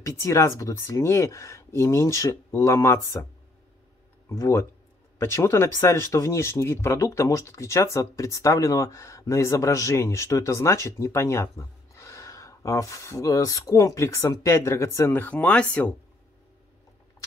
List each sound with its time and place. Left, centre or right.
0.0 s speech: left
4.3 s speech: left
15.1 s speech: centre